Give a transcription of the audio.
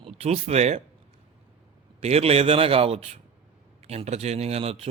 చూస్తే పేర్లు ఏదైనా కావచ్చు, ఇంటర్చేంజింగ్ అనొచ్చు.